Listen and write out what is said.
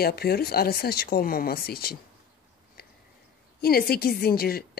Yapıyoruz arası açık olmaması için. Yine 8 zincir.